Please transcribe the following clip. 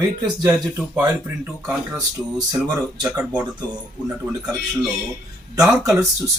Weightless georgette, foil print, contrast silver jacquard border తో ఉన్నటువంటి collection లో డార్క్ colours చూసాం.